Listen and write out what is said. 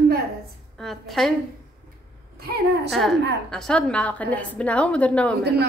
الطحين. طحينه 10 المعالق. 10 المعالق اللي حسبناهم ودرناهم. ودرنا.